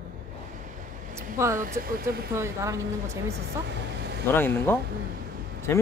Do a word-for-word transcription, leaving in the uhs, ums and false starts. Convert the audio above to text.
오빠 어제, 어제부터 나랑 있는 거 재밌었어? 너랑 있는 거? 응.